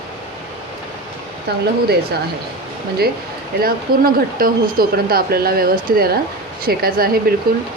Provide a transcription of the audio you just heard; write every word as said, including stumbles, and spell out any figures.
चांगलं होऊ द्यायचं आहे. म्हणजे याला पूर्ण घट्ट होस तोपर्यंत आपल्याला व्यवस्थित याला शेकायचं आहे बिलकुल.